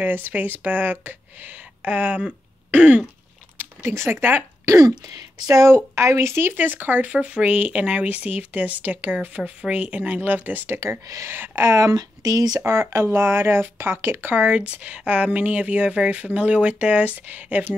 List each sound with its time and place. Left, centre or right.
0.0 s speech: right
3.8 s speech: right
4.7 s speech: right
5.9 s speech: right
6.5 s speech: right
7.1 s speech: right
10.8 s speech: right
11.2 s speech: right
11.7 s speech: right
12.6 s speech: right
13.0 s speech: right
14.2 s speech: right